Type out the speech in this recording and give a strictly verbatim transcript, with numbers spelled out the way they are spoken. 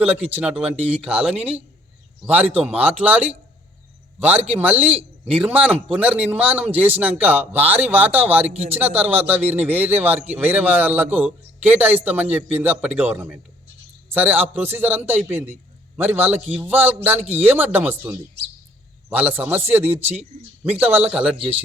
లకు ఇచ్చినటువంటి ఈ కాలనీని వారితో మాట్లాడి వారికి మళ్ళీ నిర్మాణం పునర్నిర్మాణం చేసినాక వారి వాటా వారికి ఇచ్చిన తర్వాత వీరిని వేరే వారికి వేరే వాళ్ళకు కేటాయిస్తామని చెప్పింది అప్పటి గవర్నమెంట్. సరే, ఆ ప్రొసీజర్ అంతా అయిపోయింది. మరి వాళ్ళకి ఇవ్వడానికి ఏం అడ్డం వస్తుంది? వాళ్ళ సమస్య తీర్చి మిగతా వాళ్ళకి అలర్ట్ చేసి.